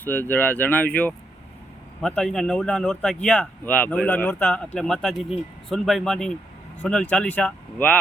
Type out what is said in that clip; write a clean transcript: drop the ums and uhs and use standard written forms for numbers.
જરા જણાવજો. માતાજીના નવલા નોરતા ગયા. નવલા વાહ ભાઈ વાહ. નોરતા એટલે માતાજીની સોનબાઈ માની સોનલ ચાલીસા. વાહ.